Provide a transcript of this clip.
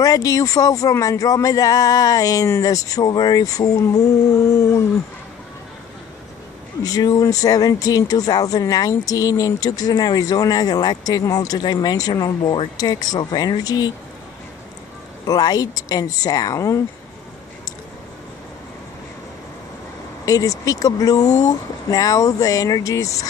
Red UFO from Andromeda in the strawberry full moon, June 17, 2019, in Tucson, Arizona, galactic multidimensional vortex of energy, light, and sound. It is Pikablu. Now the energy is